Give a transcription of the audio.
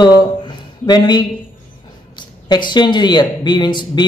So when we exchange here B means B.